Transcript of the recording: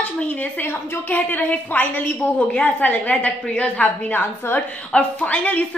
5 महीने से हम जो कहते रहे फाइनली वो हो गया। ऐसा लग रहा है that prayers have been answered और फाइनली।